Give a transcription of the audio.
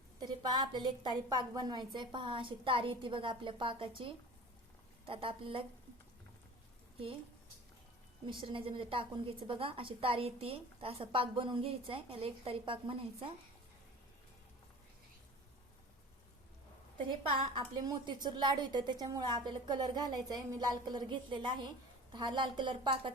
तरी पहा, आपल्याला एक तारी पाक बनवायचा आहे. पहा, अशी तारी येते बघा आपल्या पाकाची. तर आता आपल्याला हे मिश्रण याच्यामध्ये टाकून घ्यायचं. बघा, अशी तारी येते. तर असा पाक बनवून घ्यायचा आहे. याला एक तारी पाक म्हणायचा. तर हे पहा, आपले मोतीचूर लाडू इथं, त्याच्यामुळे आपल्याला कलर घालायचा आहे. मी लाल कलर घेतलेला आहे. तर हा लाल कलर पाकात.